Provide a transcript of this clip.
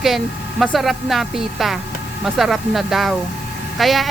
Akin, masarap na, tita. Masarap na daw. Kaya.